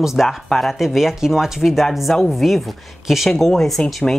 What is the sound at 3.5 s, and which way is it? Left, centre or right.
Speech, centre.